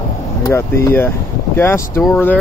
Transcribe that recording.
We got the gas door there.